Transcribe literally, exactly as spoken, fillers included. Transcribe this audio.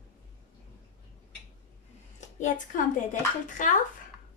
Jetzt kommt der Deckel drauf.